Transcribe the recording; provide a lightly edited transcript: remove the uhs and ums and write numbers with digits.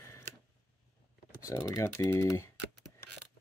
So we got the